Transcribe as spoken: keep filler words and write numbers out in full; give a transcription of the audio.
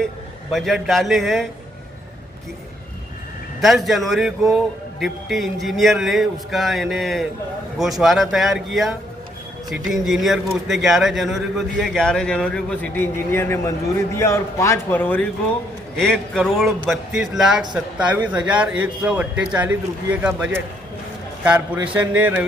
Budget डाले हैं कि दस जनवरी को डिप्टी इंजीनियर ने उसका यानी गोशवारा तैयार किया, सिटी इंजीनियर को उसने ग्यारह जनवरी को दिया, ग्यारह जनवरी को सिटी इंजीनियर ने मंजूरी दिया और पाँच फरवरी को एक करोड़ बत्तीस लाख सत्ताईस हज़ार एक सौ अट्ठाईस रुपये का बजट कारपोरेशन ने।